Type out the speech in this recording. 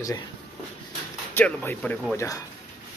चल भाई परे को हो जा।